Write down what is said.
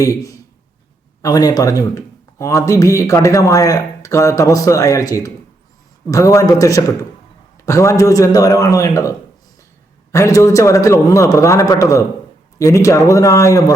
അവനെ പറഞ്ഞു വിട്ടു. കഠിനമായ തപസ് അയാൾ ചെയ്തു. ഭഗവാൻ പ്രത്യക്ഷപ്പെട്ടു. ഭഗവാൻ ചോദിച്ചു, എന്ത് വരമാണോ വേണ്ടത്? അയാൾ ചോദിച്ച വരത്തിൽ ഒന്ന് പ്രധാനപ്പെട്ടത്, എനിക്ക് 60,000